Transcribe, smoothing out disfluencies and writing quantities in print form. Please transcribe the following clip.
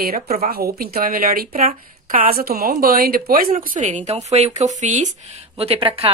Provar roupa, então é melhor ir pra casa, tomar um banho, depois ir na costureira. Então foi o que eu fiz, voltei pra casa.